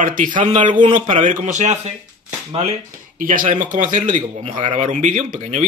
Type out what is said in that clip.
Cuartizando algunos para ver cómo se hace, ¿vale? Y ya sabemos cómo hacerlo. Digo, vamos a grabar un vídeo, un pequeño vídeo.